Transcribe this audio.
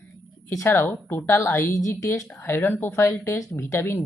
এছাড়াও total IgG test, iron profile test, vitamin.